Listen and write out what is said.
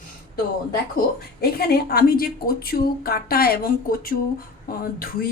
তো দেখো, এখানে আমি যে কচু কাটা এবং কচু ধুয়ে।